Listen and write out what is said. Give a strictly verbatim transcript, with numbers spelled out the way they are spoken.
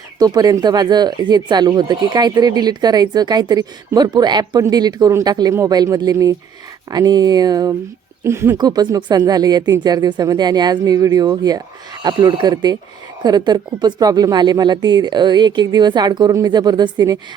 तोपर्यंत माझं हेच चालू होतं की काहीतरी डिलीट करायचं, काहीतरी. भरपूर ॲप पण डिलीट करून टाकले मोबाईलमधले मी आणि अं, खूपच नुकसान झालं या तीन चार दिवसामध्ये. आणि आज मी व्हिडिओ हे अपलोड करते. खरं तर खूपच प्रॉब्लेम आले मला. ती अ, एक एक दिवस आड करून मी जबरदस्तीने.